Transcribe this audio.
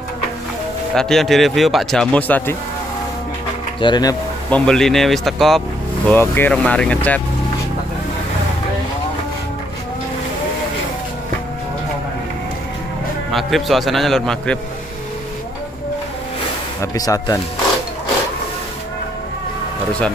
Tadi yang direview Pak Jamus tadi. Jarine pembeline wis teko, boke rong mari ngecat. Maghrib suasananya lur, maghrib. Habis adan. Barusan.